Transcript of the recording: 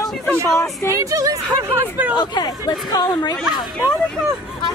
In Boston? Angelus Hospital. Okay, let's call him right now. Monica!